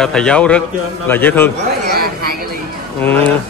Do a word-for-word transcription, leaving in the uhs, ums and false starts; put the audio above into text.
Thầy giáo rất là dễ thương. Ừ.